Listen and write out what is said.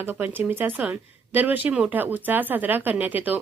नागपंचमीचा सण दरवर्षी मोठ्या उत्साहात साजरा करण्यात येतो.